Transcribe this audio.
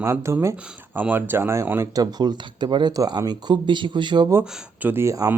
মাধ্যমে। আমার জানায় অনেকটা ভুল থাকতে পারে, তো আমি খুব বেশি খুশি হব যদি।